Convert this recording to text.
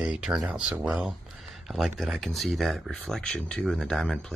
They turned out so well. I like that I can see that reflection too in the diamond plate.